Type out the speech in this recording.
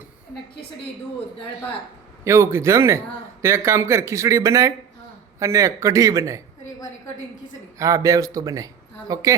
અને ખીચડી, દૂધ, દાળ ભાત. એવું કીધું એમ ને? હા. તો એક કામ કર, ખીચડી બનાય અને કઢી બનાય. હરીવાની કઢી ને ખીચડી. હા, બે વસ્તુ બનાય. ઓકે.